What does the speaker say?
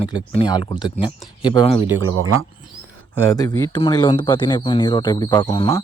Click பண்ணி ஆள் கொடுத்துக்குங்க. இப்போ வாங்க வீடியோக்குள்ளே பார்க்கலாம். அதாவது வீட்டு மனையில் வந்து பார்த்திங்கன்னா எப்போ நீரோட்டம் எப்படி பார்க்கணுன்னா,